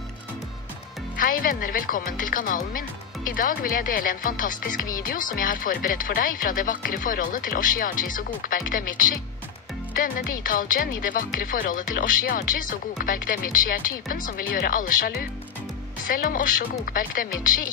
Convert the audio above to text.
Hei venner, velkommen til kanalen min. I dag vil jeg dele en fantastisk video som jeg har forberedt for deg fra det vakre forholdet til Oshiajis og Gökberk Demirci. Denne detaljen i det vakre forholdet til Oshiajis og Gökberk Demirci er typen som vil gjøre alle sjalu. Selv om Osh og Gökberk Demirci.